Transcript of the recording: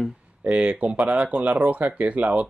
Comparada con la roja, que es la